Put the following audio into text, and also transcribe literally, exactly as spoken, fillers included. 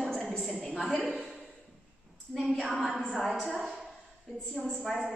Uns ein bisschen enger hin, nehmen die Arme an die Seite, beziehungsweise